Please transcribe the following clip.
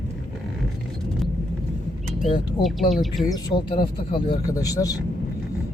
Evet, Oklalı köyü sol tarafta kalıyor arkadaşlar.